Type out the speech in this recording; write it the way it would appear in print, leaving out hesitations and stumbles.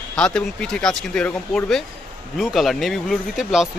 হাত এবং পিঠে কাজ কিন্তু এরকম পড়বে। Blue colour, navy ব্লুর ভিতরে ব্লাউজ।